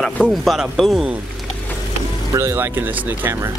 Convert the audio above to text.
Bada boom, bada boom. Really liking this new camera.